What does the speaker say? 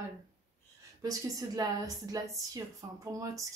Parce que c'est de la cire. Enfin, pour moi, tout ce